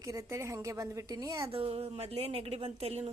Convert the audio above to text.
ಇರತ್ತೇಳಿ ಹಾಗೆ ಬಂದ್ಬಿಟ್ಟಿನಿ. ಅದು ಮೊದಲೇ ನೆಗಡಿ ಬಂದು ತಲೆ.